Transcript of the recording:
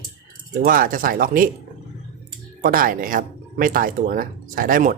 หรือว่าจะใส่ล็อกนี้ ก็ได้นะครับ ไม่ตายตัวนะ ใส่ได้หมด